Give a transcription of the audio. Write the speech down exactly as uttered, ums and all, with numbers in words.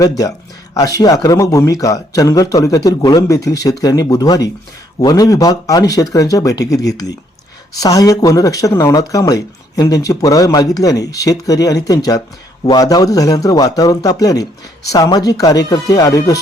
द्या अशी आक्रमक भूमिका चंदगड तालुक्यातील गोळंबे येथील शेतकऱ्यांनी बुधवारी वनविभाग आणि शेतकऱ्यांच्या बैठकीत घेतली. सहाय्यक वनरक्षक नवनाथ कांबळे यांनी त्यांचे पुरावे मागितल्याने शेतकरी आणि त्यांच्यात वादावादी झाल्यानंतर वातावरण तापल्याने सामाजिक कार्यकर्ते ॲडव्होकेट.